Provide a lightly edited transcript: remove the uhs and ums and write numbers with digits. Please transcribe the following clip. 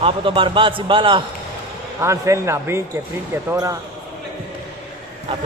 Από τον Μπαρμπάτσι μπάλα, αν θέλει να μπει και πριν και τώρα. Από